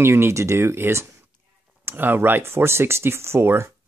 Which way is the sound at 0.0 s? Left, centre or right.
Right.